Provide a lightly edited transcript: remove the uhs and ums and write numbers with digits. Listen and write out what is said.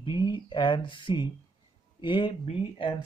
B and C, A, B and